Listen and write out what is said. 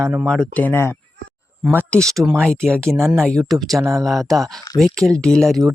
ನಾನು ಮಾಡುತ್ತೇನೆ. ಮತ್ತಿಷ್ಟು ಮಾಹಿತಿಯಾಗಿ ನನ್ನ ಯೂಟ್ಯೂಬ್ ಚಾನಲಾದ ವೆಹಿಕಲ್ ಡೀಲರ್.